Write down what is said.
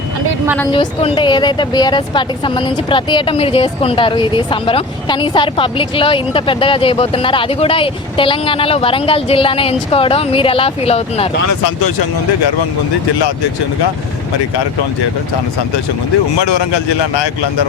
అంటే ఇటు మనం చూసుకుంటే ఏదైతే బీఆర్ఎస్ పార్టీకి సంబంధించి ప్రతి ఏటా మీరు చేసుకుంటారు ఇది సంబరం, కానీ ఈసారి పబ్లిక్లో ఇంత పెద్దగా చేయబోతున్నారు. అది కూడా తెలంగాణలో వరంగల్ జిల్లానే ఎంచుకోవడం మీరు ఎలా ఫీల్ అవుతున్నారు? చాలా సంతోషంగా ఉంది, గర్వంగా ఉంది. జిల్లా అధ్యక్షునిగా మరి కార్యక్రమాలు చేయడం చాలా సంతోషంగా ఉంది. ఉమ్మడి వరంగల్ జిల్లా నాయకులందరూ.